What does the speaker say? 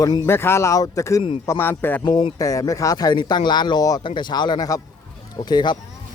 ส่วนแม่ค้าลาวจะขึ้นประมาณ8โมงแต่แม่ค้าไทยนี่ตั้งร้านรอตั้งแต่เช้าแล้วนะครับ โอเคครับ